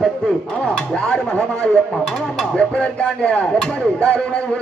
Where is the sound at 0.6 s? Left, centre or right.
Centre.